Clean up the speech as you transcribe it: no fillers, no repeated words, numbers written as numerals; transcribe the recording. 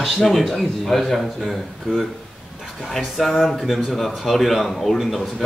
시나몬 짱이지. 알지 알지. 네, 그 딱 그 알싸한 그 냄새가 가을이랑 어울린다고 생각.